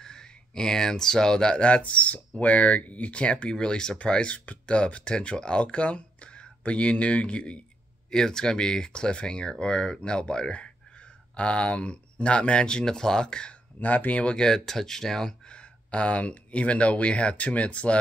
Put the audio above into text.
And so that's where you can't be really surprised with the potential outcome, but you knew it's going to be a cliffhanger or nail biter. Not managing the clock, not being able to get a touchdown, even though we had 2 minutes left.